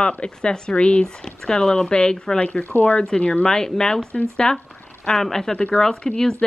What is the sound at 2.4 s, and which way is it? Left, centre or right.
Speech, left.